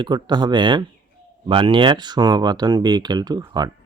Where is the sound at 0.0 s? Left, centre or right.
Centre.